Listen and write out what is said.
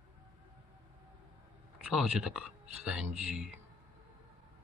Co cię tak swędzi?